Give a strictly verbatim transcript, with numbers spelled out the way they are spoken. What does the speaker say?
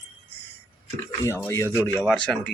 ఇయ్య చూడు, ఇక వర్షానికి.